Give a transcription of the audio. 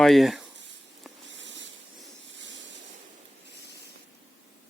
Має.